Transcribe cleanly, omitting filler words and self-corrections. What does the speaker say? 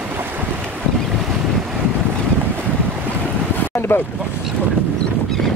Find the boat.